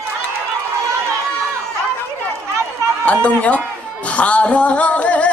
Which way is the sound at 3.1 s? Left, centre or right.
Left.